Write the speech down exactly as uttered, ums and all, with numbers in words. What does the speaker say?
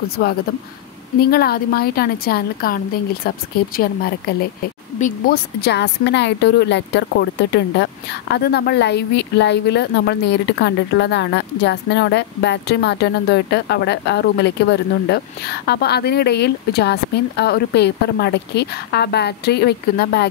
സ്വാഗതം. നിങ്ങൾ ആദ്യമായിട്ടാണ് ചാനൽ കാണുന്നതെങ്കിൽ സബ്സ്ക്രൈബ് ചെയ്യാൻ മറക്കല്ലേ. ബിഗ് ബോസ് ജാസ്മിനായിട്ടൊരു ലെറ്റർ കൊടുത്തിട്ടുണ്ട്. അത് നമ്മൾ ലൈവ് ലൈവിൽ നമ്മൾ നേരിട്ട് കണ്ടിട്ടുള്ളതാണ്. ജാസ്മിൻ അവിടെ ബാറ്ററി മാറ്റാൻ എന്തോ ആയിട്ട് അവിടെ ആ റൂമിലേക്ക് വരുന്നുണ്ട്. അപ്പോൾ അതിനിടയിൽ ജാസ്മിൻ ഒരു പേപ്പർ മടക്കി ആ ബാറ്ററി വെക്കുന്ന ബാഗ്.